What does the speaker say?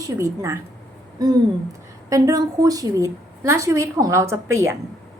ชีวิตนะ เป็นเรื่องคู่ชีวิต และชีวิตของเราจะเปลี่ยน